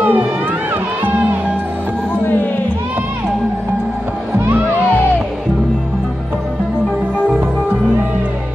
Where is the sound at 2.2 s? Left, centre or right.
Left.